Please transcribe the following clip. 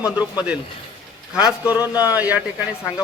मंद्रुपमधील खास करून या ठिकाणी सांगा.